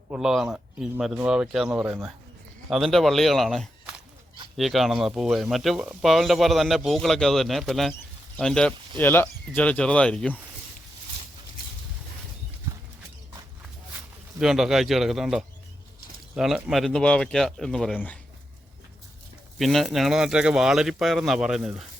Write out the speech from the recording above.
ഉള്ളതാണ് ഈ മരുന്ന് പാവയ്ക്ക എന്ന് പറയുന്നത്. അതിന്റെ വള്ളികളാണ് ഈ കാണുന്നത് പൂവ്. മറ്റ് പാവലിന്റെ പോലെ തന്നെ പൂക്കളൊക്കെ അത് തന്നെ. പിന്നെ അതിന്റെ ഇല ഇച്ചിരി ചെറുതായിരിക്കും. ഇത് കണ്ടോ കായ്ച്ചു കിടക്കുന്നുണ്ടോ? ഇതാണ് മരുന്ന് പാവയ്ക്ക എന്ന് പറയുന്നത്. പിന്നെ ഞങ്ങളുടെ നാട്ടിലൊക്കെ വാളരിപ്പയറെന്നാണ് പറയുന്നത്.